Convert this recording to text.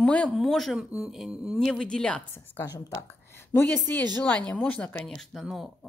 Мы можем не выделяться, скажем так. Ну, если есть желание, можно, конечно, но.